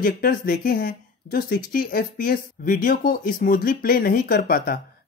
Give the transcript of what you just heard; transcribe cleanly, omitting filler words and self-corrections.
Projectors देखे हैं जो 60 FPS video को स्मूथली प्ले नहीं कर पाता।